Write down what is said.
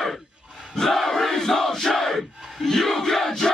There is no shame! You can.